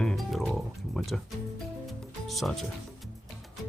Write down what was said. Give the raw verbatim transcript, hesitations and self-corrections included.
이렇게 먼저 쏴줘요.